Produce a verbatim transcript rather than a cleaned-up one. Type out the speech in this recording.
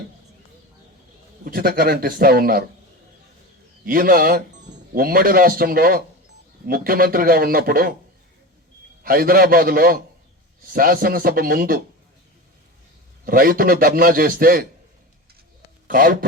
ఉచిత కరెంట్ ఇస్తా ఉన్నారు. ఈయన ఉమ్మడి రాష్ట్రంలో ముఖ్యమంత్రిగా ఉన్నప్పుడు హైదరాబాదులో శాసనసభ ముందు రైతులు ధర్నా చేస్తే కాల్పు.